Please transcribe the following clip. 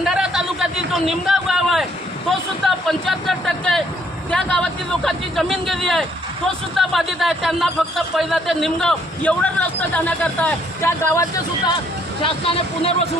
भंडारा तालुक्यातील जो निमगाव गाव आहे तो सुद्धा 75% त्या गावातील लोकांची जमीन गेली आहे, तो सुद्धा बाधित आहे. त्यांना फक्त पहिला ते निमगाव एवढाच रस्ता जाण्याकरता आहे. त्या गावाचे सुद्धा शासनाने पुनर्वसन.